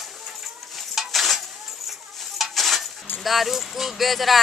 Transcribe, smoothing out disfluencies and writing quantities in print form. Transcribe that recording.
दारू खूब बेच रहा।